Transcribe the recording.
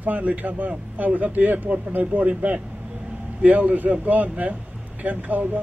Finally come home. I was at the airport when they brought him back. The elders have gone now. Ken Culver,